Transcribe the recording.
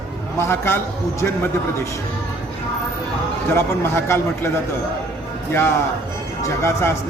महाकाल, उज्जैन, मध्य प्रदेश, ज्याला आपण महाकाल म्हटलं जातं, या जगाचा.